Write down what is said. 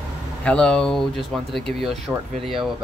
Hello, just wanted to give you a short video.